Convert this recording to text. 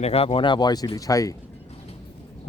นะครับหัวหน้าบอยสิริชัย